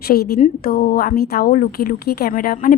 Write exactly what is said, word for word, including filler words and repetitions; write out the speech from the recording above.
সেই দিন। তো আমি তাও লুকিয়ে লুকিয়ে ক্যামেরা মানে।